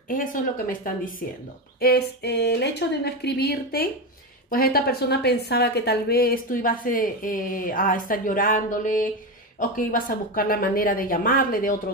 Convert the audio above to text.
Eso es lo que me están diciendo. Es el hecho de no escribirte, pues esta persona pensaba que tal vez tú ibas a estar llorándole o que ibas a buscar la manera de llamarle de otro.